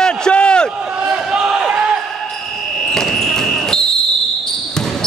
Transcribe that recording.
Shoot!